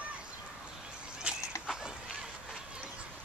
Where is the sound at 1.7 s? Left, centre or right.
Centre.